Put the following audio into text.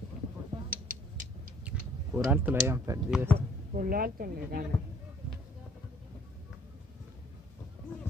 Por alto la habían perdido esto. Por lo alto le gana.